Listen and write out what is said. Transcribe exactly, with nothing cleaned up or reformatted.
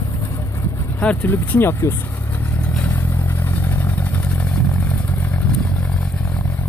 Her türlü biçim yapıyoruz.